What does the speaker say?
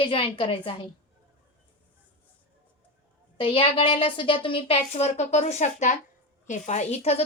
Joint करायचं आहे. तर या गळ्याला सुद्धा तुम्ही पॅच वर्क करू शकता. हे पहा, इथं जो.